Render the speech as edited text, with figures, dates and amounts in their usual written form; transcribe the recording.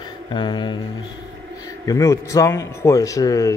有没有脏，或者是。